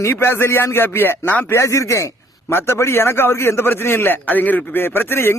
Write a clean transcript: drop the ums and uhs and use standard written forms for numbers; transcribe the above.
நீ பேசலையான்னு கேப்பிய. நான் பேசியிருக்கேன். மத்தபடி எனக்கு அவருக்கு எந்த பிரச்சனையும் இல்ல. அது எங்க பிரச்சனை.